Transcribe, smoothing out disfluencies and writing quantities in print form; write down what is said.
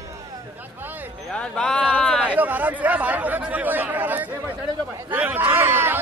भाई लोग आराम से भाई।